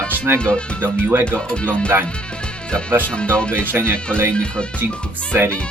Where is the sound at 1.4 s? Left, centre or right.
Left.